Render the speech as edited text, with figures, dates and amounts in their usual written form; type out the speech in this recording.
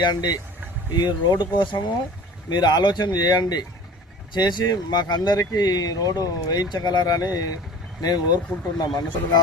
చేయండి. ఈ రోడ్డు కోసము మీరు ఆలోచన చేయండి. చేసి మాకందరికీ ఈ రోడ్డు వేయించగలరని నేను కోరుకుంటున్నా మనసుగా.